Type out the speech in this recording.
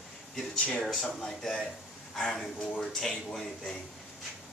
Get a chair or something like that, ironing board, table, anything.